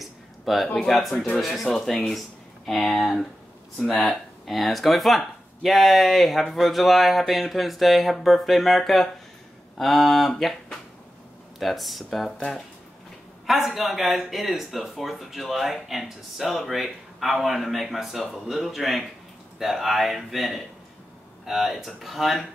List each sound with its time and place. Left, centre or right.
0.0 s a sound: centre
0.8 s speech: centre
1.1 s speech: centre
1.4 s speech: centre
13.5 s speech: centre